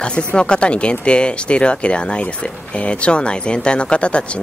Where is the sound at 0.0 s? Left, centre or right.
Left.